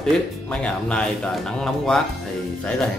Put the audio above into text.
Tiết mấy ngày hôm nay trời nắng nóng quá thì xảy ra hiện.